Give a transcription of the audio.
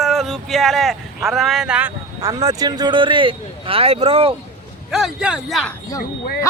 చూపియాలి, అర్థమైందా? అన్న వచ్చిండు చూడుర్రి. Hi bro.